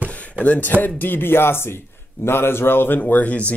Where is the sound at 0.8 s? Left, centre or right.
Left.